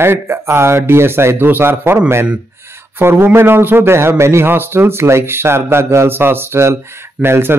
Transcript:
At DSI, those are for men. For women also, they have many hostels like Sharda Girls Hostel, Nelson.